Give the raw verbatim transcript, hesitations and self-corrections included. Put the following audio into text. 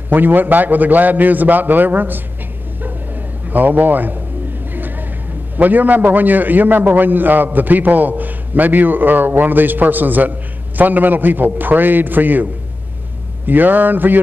When you went back with the glad news about deliverance? Oh boy. Well, you remember when you, you remember when uh, the people, maybe you are one of these persons that fundamental people prayed for you, yearned for you.